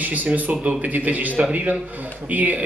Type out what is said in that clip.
700 до 5100 гривен. И